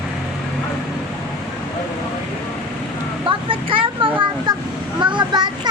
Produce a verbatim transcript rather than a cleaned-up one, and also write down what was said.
Dapat kayo mga, pag- mga bata.